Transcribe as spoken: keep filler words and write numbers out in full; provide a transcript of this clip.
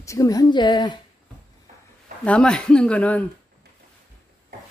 지금 현재 남아있는 거는.